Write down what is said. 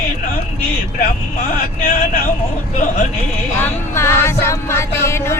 నుండి బ్రహ్మ జ్ఞానముతోని. అమ్మ సమ్మతి.